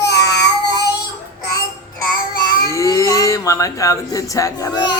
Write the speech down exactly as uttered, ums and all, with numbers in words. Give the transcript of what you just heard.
এ মানা কাঁদছে ছাকারা।